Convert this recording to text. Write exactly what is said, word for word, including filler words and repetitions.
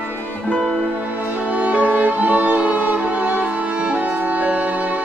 (no speech)